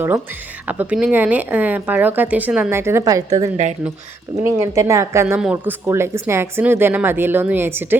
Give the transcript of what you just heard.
അപ്പോൾ പിന്നെ ഞാൻ പഴമൊക്കെ അത്യാവശ്യം നന്നായിട്ട് തന്നെ പഴുത്തതുണ്ടായിരുന്നു. അപ്പോൾ പിന്നെ ഇങ്ങനെ തന്നെ ആക്കാം, എന്നാൽ മോൾക്ക് സ്കൂളിലേക്ക് സ്നാക്സിനും ഇത് തന്നെ മതിയല്ലോ എന്ന് വിചാരിച്ചിട്ട്.